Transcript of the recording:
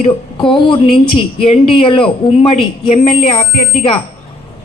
కోవూరు నుంచి ఎన్డీఏలో ఉమ్మడి ఎమ్మెల్యే అభ్యర్థిగా.